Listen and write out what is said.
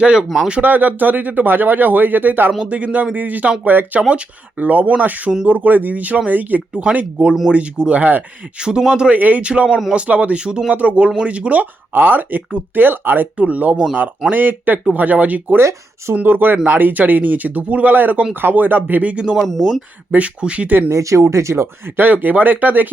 যাই হোক, মাংসটা যথারীতি একটু ভাজা ভাজা হয়ে যেতেই তার মধ্যে কিন্তু আমি দিয়ে দিয়েছিলাম কয়েক চামচ লবণ আর সুন্দর করে দিয়ে দিয়েছিলাম এই একটুখানি গোলমরিচ গুঁড়ো। হ্যাঁ, শুধুমাত্র এই ছিল আমার মশলাপাতি, শুধুমাত্র গোলমরিচ গুঁড়ো আর একটু তেল আর একটু লবণ, আর অনেকটা একটু ভাজাভাজি করে সুন্দর করে নাড়িয়ে চাড়িয়ে নিয়েছি। দুপুরবেলা এরকম খাবো এটা ভেবেই কিন্তু আমার মন বেশ খুশিতে নেচে উঠেছিল। যাই হোক, এবার একটা দেখি।